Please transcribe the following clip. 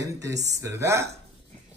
¿Verdad?